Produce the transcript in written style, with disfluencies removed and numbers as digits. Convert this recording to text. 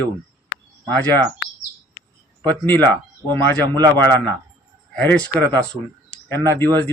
येऊन माझ्या पत्नीला व माझ्या मुलाबाळांना हॅरेस करत असून त्यांना दिवस.